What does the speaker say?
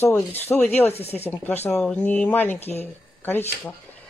Что вы делаете с этим? Потому что не маленькие количества.